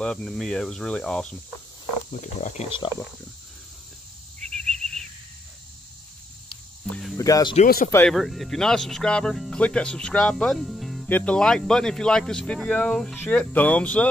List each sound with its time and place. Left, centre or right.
0.0 s speech: centre
2.4 s speech: left
4.4 s bird: centre
6.8 s cricket: centre
7.2 s speech: centre
7.5 s speech: left
7.9 s speech: centre